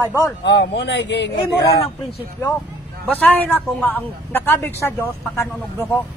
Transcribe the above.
Bible. Oh, mo na giingon. Imo ra ng prinsipyo. Basahin ako nga ang nakabig sa Dios pakanon og dugo.